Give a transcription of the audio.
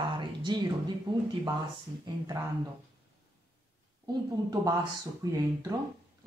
Giro di punti bassi entrando un punto basso qui dentro,